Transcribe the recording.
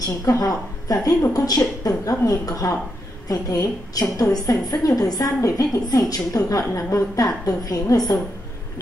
Trí của họ và viết một câu chuyện từ góc nhìn của họ. Vì thế, chúng tôi dành rất nhiều thời gian để viết những gì chúng tôi gọi là mô tả từ phía người dùng.